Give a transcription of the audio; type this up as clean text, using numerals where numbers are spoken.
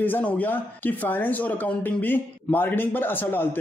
Reason हो गया कि फाइनेंस और अकाउंटिंग भी मार्केटिंग पर असर डालते।